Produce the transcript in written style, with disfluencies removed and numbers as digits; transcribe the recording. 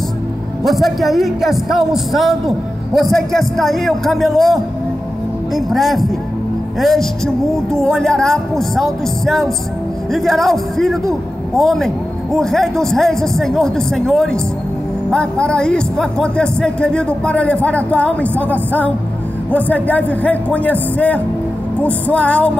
Você que aí que está almoçando, você que está aí, o camelô, em breve, este mundo olhará para os altos céus e verá o Filho do Homem, o Rei dos Reis e Senhor dos Senhores. Mas para isto acontecer, querido, para levar a tua alma em salvação, você deve reconhecer com sua alma.